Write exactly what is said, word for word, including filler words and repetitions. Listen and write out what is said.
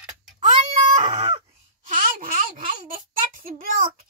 Oh no! Help, help, help, the steps broke.